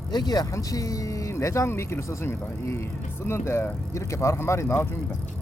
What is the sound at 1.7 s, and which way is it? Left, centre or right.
Speech, left.